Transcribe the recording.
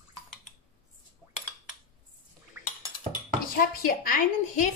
Ich habe hier einen